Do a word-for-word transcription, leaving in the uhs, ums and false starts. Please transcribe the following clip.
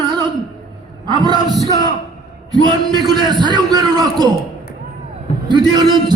하던 아브람스가 주한미군의 사령관을 맡고 드디어는.